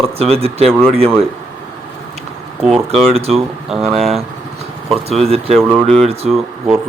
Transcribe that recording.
കുറച്ച് വെജിറ്റബിൾ മേടിക്കാൻ പോയി. കൂർക്ക മേടിച്ചു. അങ്ങനെ കുറച്ച് വെജിറ്റബിൾ കൂടി മേടിച്ചു. കൂർക്ക.